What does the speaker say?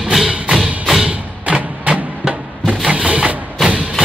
(no speech)